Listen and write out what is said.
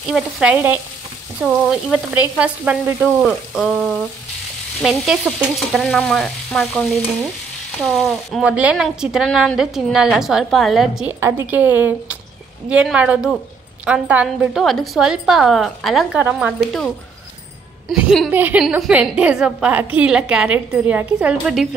ಇವತ್ತು Friday. So ಇವತ್ತು breakfast ಬಂದುಬಿಟ್ಟು ಮೆಂತ್ಯ ಸೊಪ್ಪಿನ ಚಿತ್ರಾನ್ನ ಮಾಡ್ಕೊಂಡಿದ್ದೀನಿ. ಸೊ ಮೊದಲೇ ನಂಗೆ ಚಿತ್ರಾನ್ನ ಅಂದರೆ ತಿನ್ನಲ್ಲ, ಸ್ವಲ್ಪ ಅಲರ್ಜಿ. ಅದಕ್ಕೆ ಏನು ಮಾಡೋದು ಅಂತ ಅಂದ್ಬಿಟ್ಟು ಅದಕ್ಕೆ ಸ್ವಲ್ಪ ಅಲಂಕಾರ ಮಾಡಿಬಿಟ್ಟು ನಿಂಬೆಹಣ್ಣು, ಮೆಂತ್ಯ ಸೊಪ್ಪು ಹಾಕಿ, ಇಲ್ಲ ಕ್ಯಾರೆಟ್ ತುರಿ ಹಾಕಿ ಸ್ವಲ್ಪ.